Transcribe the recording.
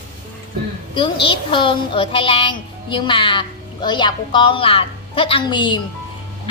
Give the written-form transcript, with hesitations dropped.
Cứng ít hơn ở Thái Lan, nhưng mà ở nhà của con là thích ăn mềm.